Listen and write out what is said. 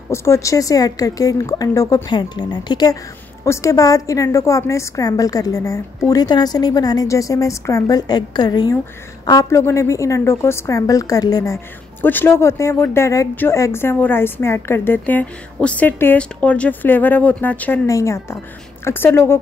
उसको अच्छे से ऐड करके इन अंडों को फेंट लेना है, ठीक है। उसके बाद इन अंडों को आपने स्क्रैम्बल कर लेना है, पूरी तरह से नहीं बनाने, जैसे मैं स्क्रैम्बल एग कर रही हूँ आप लोगों ने भी इन अंडों को स्क्रैम्बल कर लेना है। कुछ लोग होते हैं वो डायरेक्ट जो एग्स हैं वो राइस में ऐड कर देते हैं, उससे टेस्ट और जो फ्लेवर है वो उतना अच्छा नहीं आता। अक्सर लोगों।